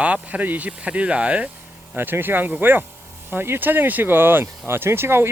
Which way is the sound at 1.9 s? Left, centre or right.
Right.